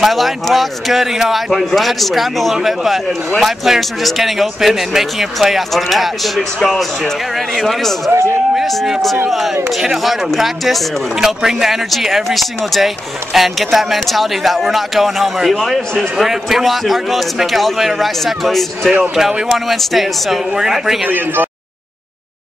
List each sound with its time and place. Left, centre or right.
0.0 s speech: centre
8.6 s speech: centre